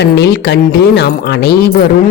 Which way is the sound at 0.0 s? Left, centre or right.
Left.